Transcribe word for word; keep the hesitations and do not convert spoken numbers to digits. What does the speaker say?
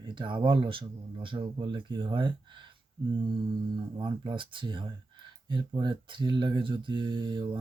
এটা আবার লসাগু। লসাগু করলে কি হয়? One plus three হয়। এরপরে থ্রির লাগে যদি।